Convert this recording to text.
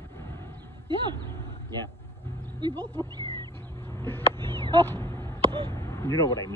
Yeah. Yeah. We both were. Oh. You know what I mean.